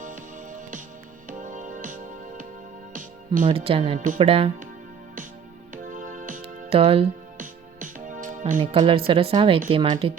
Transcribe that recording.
મરચાંના ટુકડા, તલ અને કલર સરસ આવે તે માટે.